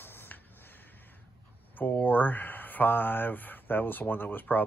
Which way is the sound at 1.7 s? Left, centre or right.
Left.